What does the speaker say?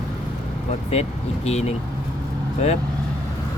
กดเซตอีกทีหนึ่ง ปึ๊บ